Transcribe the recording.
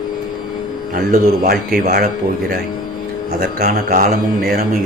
நல்லதொரு வாழ்க்கை வாழப்போகிறாய். அதற்கான காலமும் நேரமும்.